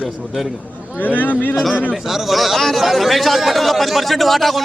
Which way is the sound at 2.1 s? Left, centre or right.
Centre.